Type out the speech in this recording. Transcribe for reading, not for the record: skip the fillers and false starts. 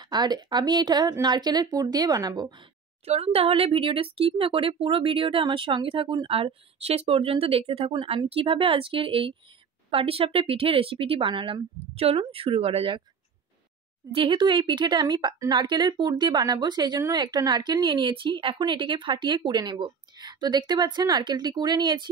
আর আমি এটা নারকেলের পুর দিয়ে বানাবো। চলুন তাহলে ভিডিওটা স্কিপ না করে পুরো ভিডিওটা আমার সঙ্গে থাকুন আর শেষ পর্যন্ত দেখতে থাকুন আমি কিভাবে আজকের এই পাটিসাপটা পিঠের রেসিপিটি বানালাম। চলুন শুরু করা যাক। যেহেতু এই পিঠেটা আমি নারকেলের পুর দিয়ে বানাবো, সেই জন্য একটা নারকেল নিয়ে নিয়েছি। এখন এটিকে ফাটিয়ে কুড়ে নেব। তো দেখতে পাচ্ছেন নারকেলটি কুড়ে নিয়েছি।